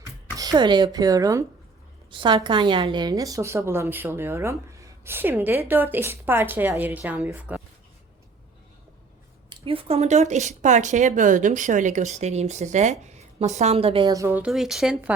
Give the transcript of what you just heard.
Şöyle yapıyorum. Sarkan yerlerini sosa bulamış oluyorum. Şimdi 4 eşit parçaya ayıracağım yufka. Yufkamı 4 eşit parçaya böldüm. Şöyle göstereyim size. Masam da beyaz olduğu için.